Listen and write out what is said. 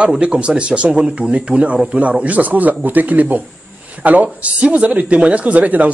Rôder comme ça, les situations vont nous tourner, tourner en rond, tourner en rond, jusqu'à ce que vous goûtez qu'il est bon. Alors, si vous avez des témoignages que vous avez été dans